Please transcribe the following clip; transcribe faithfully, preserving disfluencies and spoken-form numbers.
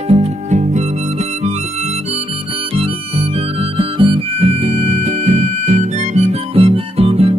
(no speech)